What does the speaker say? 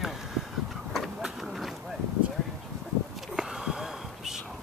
So.